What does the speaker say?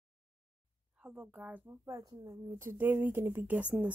Hello guys, welcome back to the today we're gonna be guessing the